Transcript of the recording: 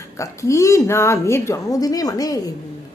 কি না মেয়ের জন্মদিনে মানে।